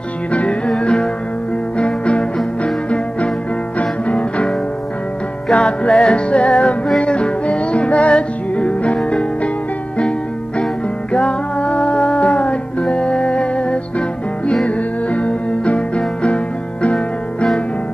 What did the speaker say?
You do. God bless everything that you do. God bless you.